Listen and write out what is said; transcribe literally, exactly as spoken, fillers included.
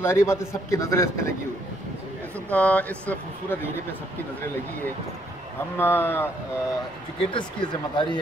ज़ाहिर बात है, सबकी नज़रें इस पर लगी हुई है। इस वक्त इस खूबसूरत एरिया पे सबकी नज़रें लगी है। हम एजुकेटर्स की ज़िम्मेदारी है।